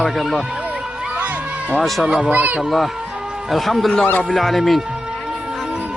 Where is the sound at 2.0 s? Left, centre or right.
Centre.